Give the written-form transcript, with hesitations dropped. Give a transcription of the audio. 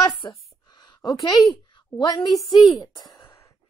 Impressive. Okay, let me see it.